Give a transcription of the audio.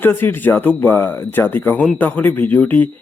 রাশির জাতক বা জাতিকা হন তাহলে ভিডিওটি